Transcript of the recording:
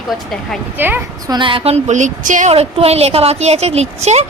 করছে দেখাই যে সোনা এখন লিখছে, ওর একটুখানি লেখা বাকি আছে, লিখছে।